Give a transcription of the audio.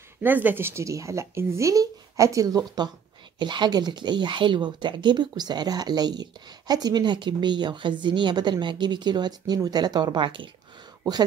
نازله تشتريها، لا انزلي هاتي اللقطة، الحاجة اللي تلاقيها حلوة وتعجبك وسعرها قليل، هاتي منها كمية وخزنيها، بدل ما هتجيبي كيلو هاتي 2 و3 و4 كيلو.